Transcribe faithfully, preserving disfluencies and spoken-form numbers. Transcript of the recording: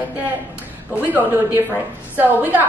Like that, but we gonna do it different. So we got